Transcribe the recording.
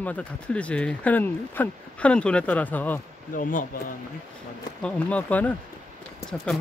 마다 다 틀리지. 하는 돈에 따라서. 근데 엄마 아빠는? 엄마 아빠는 잠깐만.